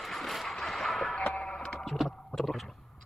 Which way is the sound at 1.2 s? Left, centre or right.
Left.